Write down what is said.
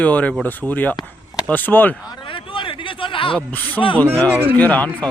ஓவரை போட Surya. First ball நல்லா புஷ்ஷும் போதுங்க. அவருக்கே ஆன்.